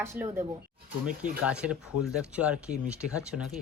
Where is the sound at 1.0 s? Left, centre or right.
Right.